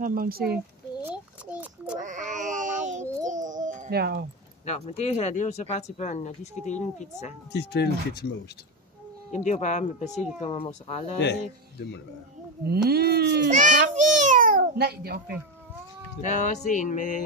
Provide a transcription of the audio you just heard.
Man sige. Ja. Nå, men det her, det er jo så bare til børnene, når de skal dele en pizza. De skal dele en pizza med ost. Jamen, det er jo bare med basilikum og mozzarella, ikke? Ja, Det må det være. Mm. Nej, det er okay. Der er også en med.